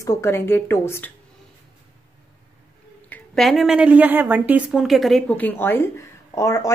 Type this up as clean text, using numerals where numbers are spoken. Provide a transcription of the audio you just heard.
इसको करेंगे toast. Pan में मैंने लिया है 1 टीस्पून के करीब कुकिंग ऑयल और।